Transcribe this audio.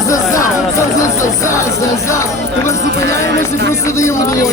За, за, за, за, за, за, за, за. Тепер зупиняємося і просто даємо долоні.